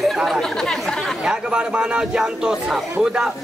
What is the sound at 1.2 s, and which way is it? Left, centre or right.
A man's voice, centre.